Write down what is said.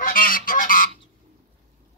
(no speech)